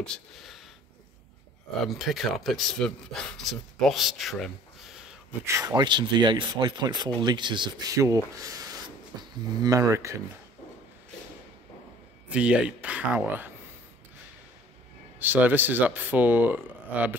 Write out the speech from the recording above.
Pickup. It's a Boss trim, the Triton V8, 5.4 litres of pure American V8 power. So this is up for